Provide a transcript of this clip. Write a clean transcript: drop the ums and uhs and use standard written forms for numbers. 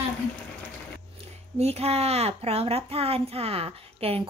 นี่ค่ะ พร้อมรับทานค่ะ แกง